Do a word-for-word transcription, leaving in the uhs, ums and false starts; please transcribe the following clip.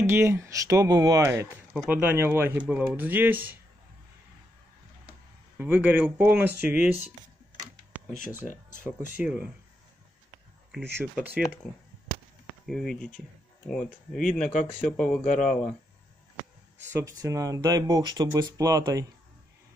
Что бывает? Попадание влаги было вот здесь. Выгорел полностью весь. Вот сейчас я сфокусирую. Включу подсветку и увидите. Вот, видно, как все повыгорало. Собственно, дай бог, чтобы с платой.